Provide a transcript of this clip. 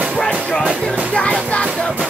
Pressure, suicidal thoughts of